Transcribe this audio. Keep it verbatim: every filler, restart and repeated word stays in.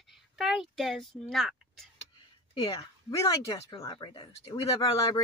Library does not. Yeah, we like Jasper Library though. We love our library.